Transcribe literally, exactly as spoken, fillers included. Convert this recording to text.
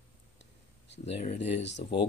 So there it is, the Volkswagen.